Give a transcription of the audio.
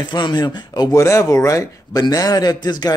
From him or whatever, right? But now that this guy